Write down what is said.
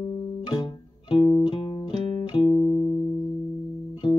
(no speech)